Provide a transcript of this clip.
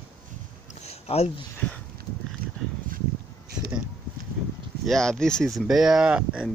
Yeah, this is Mbeya and.